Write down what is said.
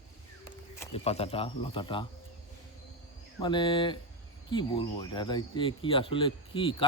এই পাতাটা, লতাটা, মানে কি বলবো, এটা কি আসলে কি?